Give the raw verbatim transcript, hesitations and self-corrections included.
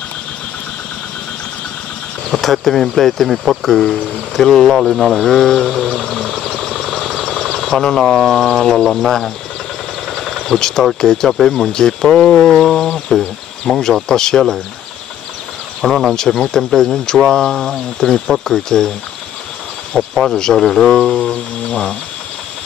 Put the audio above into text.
Thấy tụi mình play tụi mình bắt cứ thì lo lên nó là nó nó là là na tôi chỉ tao kể cho bé muốn gì bố về mong rõ tao xia lại nó nói chuyện muốn tem play những chúa tụi mình bắt cứ chơi ốp bao rồi rồi rồi.